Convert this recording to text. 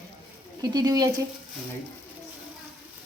किती देऊ याचे? नाही.